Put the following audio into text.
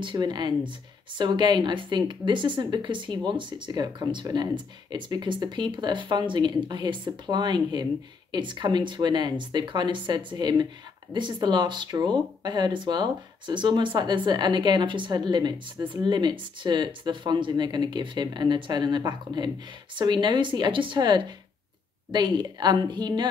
To an end. So again, I think this isn't because he wants it to come to an end. It's because the people that are funding it and are here supplying him, it's coming to an end. So they've kind of said to him, this is the last straw, I heard as well. So it's almost like there's and again, I've just heard limits. There's limits to the funding they're going to give him, and they're turning their back on him. So he knows I just heard he knows.